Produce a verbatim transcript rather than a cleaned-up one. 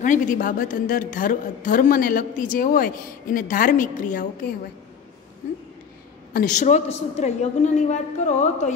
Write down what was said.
ઘણી બધી બાબત અંદર ધર્મને લગતી જે હોય એને ધાર્મિક ક્રિયાઓ કહેવાય. અને શ્રોત સૂત્ર યજ્ઞની વાત કરો તો.